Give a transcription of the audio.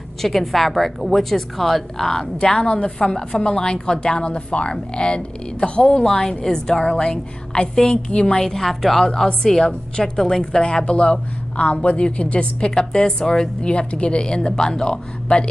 Chicken fabric, which is called Down on the from a line called Down on the Farm, and the whole line is darling. I think you might have to, I'll see, I'll check the link that I have below, whether you can just pick up this or you have to get it in the bundle. But